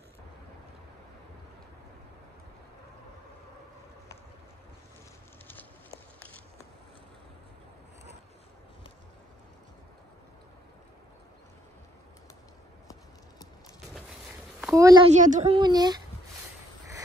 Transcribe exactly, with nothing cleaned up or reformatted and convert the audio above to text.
كولا يدعوني.